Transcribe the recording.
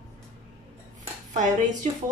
5 raised to 4.